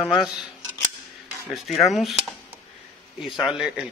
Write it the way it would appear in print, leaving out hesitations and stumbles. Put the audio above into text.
Nada más le estiramos y sale el